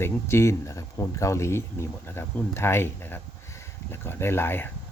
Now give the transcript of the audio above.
็งจีนนะครับ หุ้นเกาหลีมีหมดนะครับ หุ้นไทยนะครับ แล้วก็ได้หลาย